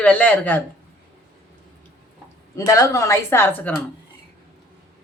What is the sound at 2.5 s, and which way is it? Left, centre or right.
A woman's voice, centre.